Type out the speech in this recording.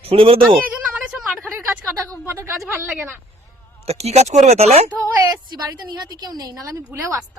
ছুঁড়ে মেরে দেবো। এই জন্য আমার এসব মাঠঘাটের কাজ, কাদা পাতার কাজ ভালো লাগে না। তা কি কাজ করবে তাহলে? বাধ্য হয়ে এসেছি, বাড়িতে নিহাতি কেউ নেই, নাহলে আমি ভুলেও আসতাম।